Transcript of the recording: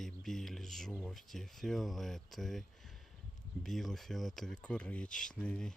Білі, жовті, фіолетові, біло-фіолетові, коричневі.